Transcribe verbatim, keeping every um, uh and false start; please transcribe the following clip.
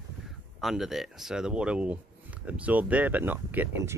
under there. So the water will absorb there but not get into